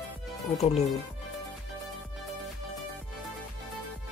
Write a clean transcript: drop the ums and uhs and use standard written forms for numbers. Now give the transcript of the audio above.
Auto level.